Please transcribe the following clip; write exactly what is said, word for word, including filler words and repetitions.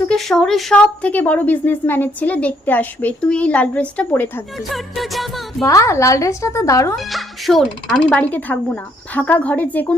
তোকে শহরের সব থেকে বড় বিজনেসম্যানের ছেলে দেখতে আসবে, তুই এই লাল ড্রেসটা পরে থাকবি। বাহ, লাল ড্রেসটা তো দারুণ। শোন, আমি বাড়িতে থাকবো না, ফাঁকা ঘরে যে কোনো।